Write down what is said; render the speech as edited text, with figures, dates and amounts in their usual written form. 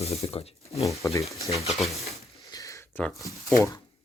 Запікати. Ну, подивитися, я вам покажу. Так, пор.